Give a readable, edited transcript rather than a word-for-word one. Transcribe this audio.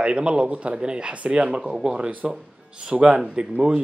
Ciidamo loogu talagalay ay xasiliyaan marka ugu horeyso, sugaan degmooyin.